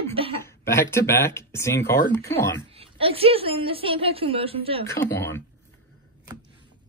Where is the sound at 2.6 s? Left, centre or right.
Right.